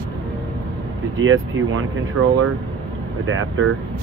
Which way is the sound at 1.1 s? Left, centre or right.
Right.